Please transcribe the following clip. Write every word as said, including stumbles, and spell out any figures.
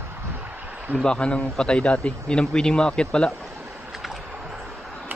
Yung baka ng patay dati. Hindi na pwedeng maakyat pala.